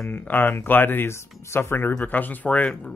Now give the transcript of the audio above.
And I'm glad that he's suffering the repercussions for it.